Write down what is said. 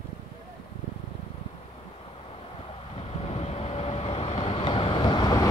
(no speech)